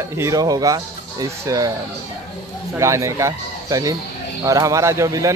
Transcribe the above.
Hero होगा इस गाने का, सलीम। और हमारा जो विलन।